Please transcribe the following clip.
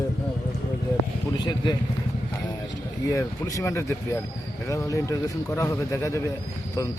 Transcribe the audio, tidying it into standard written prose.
পুলিশের যে পুলিশ রিমান্ডের যে পিরিয়ড, এটা হলে ইন্টারোগেশন করা হবে, দেখা যাবে তদন্ত।